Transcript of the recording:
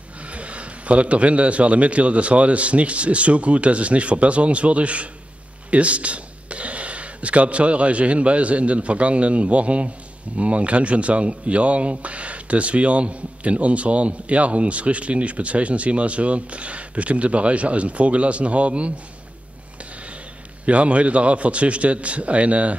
Frau Dr. Findeis, werte Mitglieder des Rates, nichts ist so gut, dass es nicht verbesserungswürdig ist. Es gab zahlreiche Hinweise in den vergangenen Wochen, man kann schon sagen Jahren, dass wir in unserer Ehrungsrichtlinie, ich bezeichne sie mal so, bestimmte Bereiche außen vor gelassen haben. Wir haben heute darauf verzichtet, eine